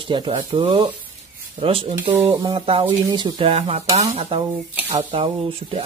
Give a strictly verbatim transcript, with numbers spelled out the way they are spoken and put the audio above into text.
Diaduk-aduk. Terus untuk mengetahui ini sudah matang atau atau sudah.